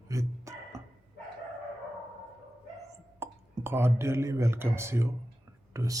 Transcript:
With cordially welcomes you to.